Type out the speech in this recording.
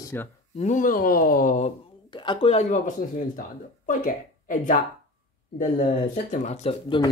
Numero a cui arrivo abbastanza in ritardo, poiché è già del 7 marzo.